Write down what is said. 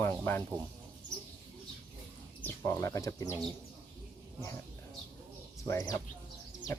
วงบ้านผม จะปอกแล้วก็จะเป็นอย่างนี้ นี่ฮะ สวยครับ แล้ว